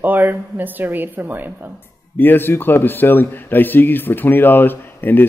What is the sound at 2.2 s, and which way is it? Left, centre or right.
Speech, left.